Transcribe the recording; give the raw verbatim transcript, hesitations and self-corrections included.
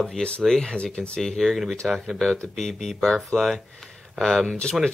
Obviously, as you can see here, going to be talking about the B B Barfly. Um, just wanted